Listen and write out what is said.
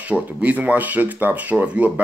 Short. The reason why Suge stopped short, if you a